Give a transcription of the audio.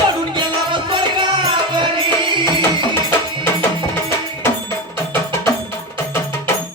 चढून गेला व स्वर्गावरी.